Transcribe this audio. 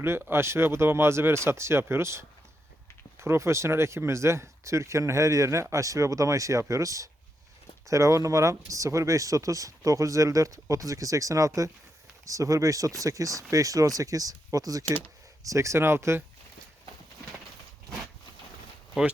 Aşı ve budama malzemeleri satışı yapıyoruz. Profesyonel ekibimizle Türkiye'nin her yerine aşı ve budama işi yapıyoruz. Telefon numaram 0530 954 32 86, 0538 518 32 86.